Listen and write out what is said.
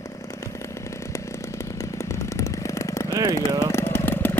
There you go.